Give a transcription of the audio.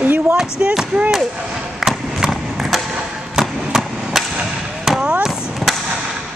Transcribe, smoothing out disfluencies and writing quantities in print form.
You watch this group. Cross.